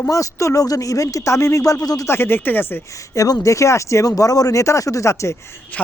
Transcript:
সমস্ত লোকজন, ইভেন কি তামিম ইকবাল পর্যন্ত তাকে দেখতে গেছে এবং দেখে আসছে, এবং বড় বড় নেতারা শুধু যাচ্ছে।